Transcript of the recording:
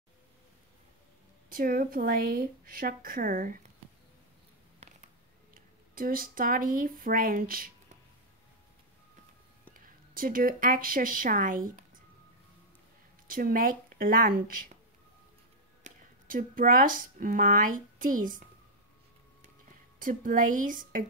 To play soccer. To study French. To do exercise. To make lunch. To brush my teeth. To play a